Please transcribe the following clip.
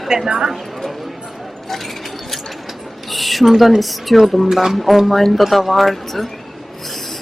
Fena. Şundan istiyordum ben. Online'da da vardı.